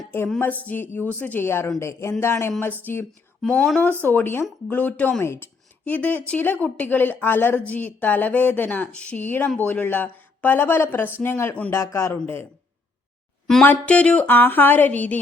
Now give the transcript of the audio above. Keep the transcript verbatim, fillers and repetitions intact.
M S G use ചെയ്യാറുണ്ട്. എന്താണ് M S G? Monosodium glutamate. ഇത് ചില കുട്ടികളിൽ അലർജി, തലവേദന, ക്ഷീണം പോലുള്ള പല പല പ്രശ്നങ്ങൾ ഉണ്ടാക്കാറുണ്ട്. മറ്റൊരു ആഹാര രീതി.